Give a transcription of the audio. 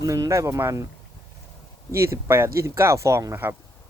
หนึ่งได้ประมาณ 28 29 ฟองนะครับ